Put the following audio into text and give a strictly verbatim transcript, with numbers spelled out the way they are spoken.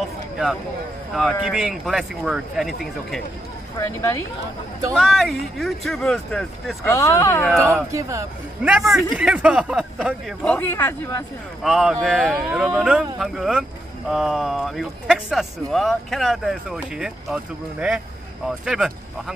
Yeah, uh, giving blessing words, anything is okay. For anybody? Don't My YouTubers the description. Oh. Yeah. Don't give up. Never give up. Don't give up. 포기하지 마세요. 아, 네. 여러분은 방금 어, 미국 텍사스와 캐나다에서 오신 어, 두 분의 어, 짧은 어, 한국.